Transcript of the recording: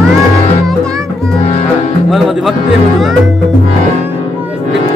हा, मला मध्ये बघते मग तुला.